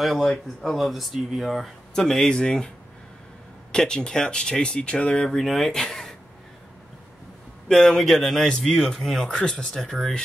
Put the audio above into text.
I love this DVR. It's amazing. Catching cats chase each other every night. Then we get a nice view of, you know, Christmas decorations.